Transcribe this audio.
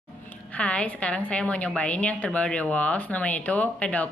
Hai, sekarang saya mau nyobain yang terbaru dari Walls, namanya itu Pedal.